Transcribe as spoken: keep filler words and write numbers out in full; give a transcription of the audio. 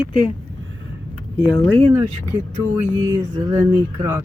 Квіти, ялиночки, туї, зелений крап.